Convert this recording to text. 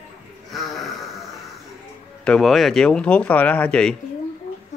Từ bữa giờ chỉ uống thuốc thôi đó hả chị? Chỉ uống thuốc.